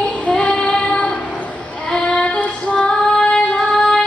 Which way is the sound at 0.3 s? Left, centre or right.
Centre.